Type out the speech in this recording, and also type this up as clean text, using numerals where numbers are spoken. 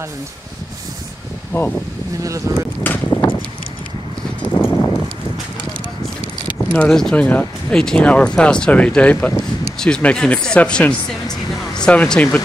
Island. Oh. In the middle of a river. Nora's doing a 18-hour fast every day, but she's making an exception. 17 and a half. 17, but